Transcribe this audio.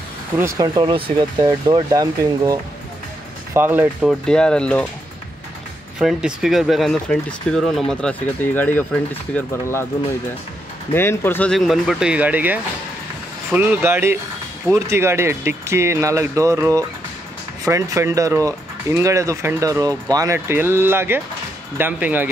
Cruise control ಸಿಗುತ್ತೆ, door ಡ್ಯಾಂಪಿಂಗು, fog light, DRL, front speaker ಬೇಕಂದ್ರೆ front speaker ನಮ್ಮ ಹತ್ರ ಸಿಗುತ್ತೆ. ಈ ಗಾಡಿಗೆ ಫ್ರಂಟ್ ಸ್ಪೀಕರ್ ಬರಲ್ಲ, ಅದೂ ಇದೆ. ಮೇನ್ ಪರ್ಸೋಸಿಂಗ್ ಬಂದ್ಬಿಟ್ಟು ಈ ಗಾಡಿಗೆ ಫುಲ್ ಗಾಡಿ, ಪೂರ್ತಿ ಗಾಡಿ, ಡಿಕ್ಕಿ, 4 ಡೋರು, ಫ್ರಂಟ್ ಫೆಂಡರು, ಹಿಂದ್ಗಡೆದು ಫೆಂಡರು, ಬಾನೆಟ್ ಎಲ್ಲಾಗೆ ಡ್ಯಾಂಪಿಂಗ್ ಆಗಿದೆ.